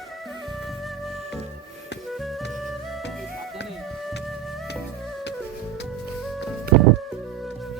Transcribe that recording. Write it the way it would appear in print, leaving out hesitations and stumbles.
সাবধানে।